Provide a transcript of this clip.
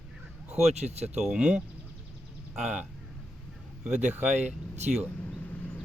Хочеться то уму, а видихає тіло.